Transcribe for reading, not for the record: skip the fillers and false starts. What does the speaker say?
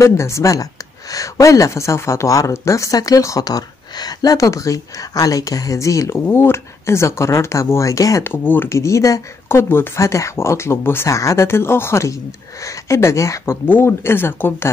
بالنسبة لك، وإلا فسوف تعرض نفسك للخطر. لا تطغي عليك هذه الأمور. إذا قررت مواجهة أمور جديدة كن منفتح وأطلب مساعدة الآخرين. النجاح مضمون إذا قمت.